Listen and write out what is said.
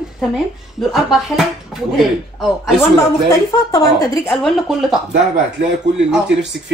تمام. دول أربع حلل وجريل. ألوان بقى مختلفة طبعا، تدريج ألوان لكل طقم. ده بقى هتلاقي كل اللي انت نفسك فيه.